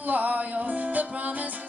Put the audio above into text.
Are the promises.